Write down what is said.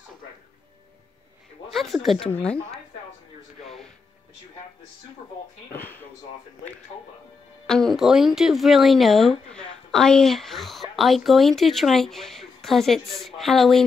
That's a good one. I'm going to really know. I'm going to try because it's Halloween.